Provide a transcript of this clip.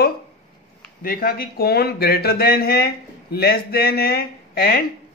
देखा कि कौन ग्रेटर देन है, लेस देन है एंड।